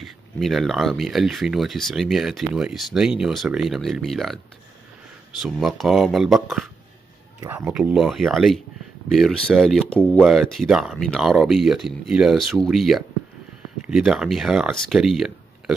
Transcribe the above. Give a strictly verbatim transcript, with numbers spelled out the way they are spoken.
من العام ألف وتسعمائة واثنين وسبعين من الميلاد. ثم قام البكر رحمة الله عليه بإرسال قوات دعم عربية إلى سوريا لدعمها عسكريا.